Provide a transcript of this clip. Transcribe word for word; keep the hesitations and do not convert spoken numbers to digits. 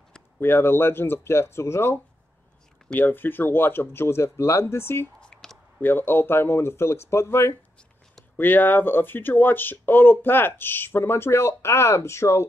We have a Legends of Pierre Turgeon. We have a Future Watch of Joseph Blandisi. We have All-Time Moments of Felix Potvin. We have a Future Watch Auto Patch for the Montreal Habs, Charles.